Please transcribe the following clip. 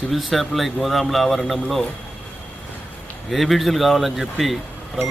Civil supply గోదాముల ఆవరణంలో వేబ్రిడ్జిలు కావాలని చెప్పి.